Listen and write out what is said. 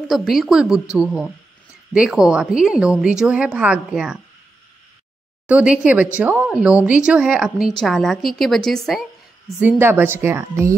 तो बिल्कुल बुद्धू हो। देखो अभी लोमड़ी जो है भाग गया। तो देखिए बच्चों, लोमड़ी जो है अपनी चालाकी के वजह से जिंदा बच गया, नहीं।